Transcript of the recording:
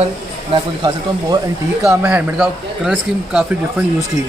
मैं आपको दिखा सकता हूँ, बहुत एंटीक काम है हैंडमेड का, कलर स्कीम काफ़ी डिफरेंट यूज़ की।